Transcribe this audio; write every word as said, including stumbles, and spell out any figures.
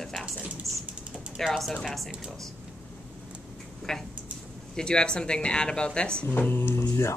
It fastens. They're also fastening tools. Okay. Did you have something to add about this? No.